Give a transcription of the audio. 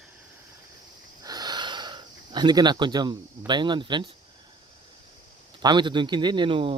అందుకే నాకు కొంచెం భయంగా ఉంది ఫ్రెండ్స్. పాము అయితే దుంకింది. నేను.